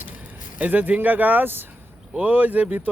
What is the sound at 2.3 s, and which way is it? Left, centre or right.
Speech, right.